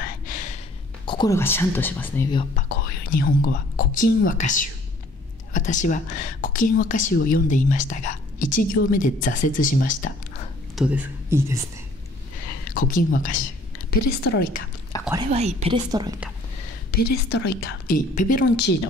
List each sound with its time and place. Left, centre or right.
1.0 s speech: centre
2.5 s speech: left
10.8 s speech: centre
12.7 s a woman's voice: left
15.2 s speech: right
16.9 s a woman's voice: left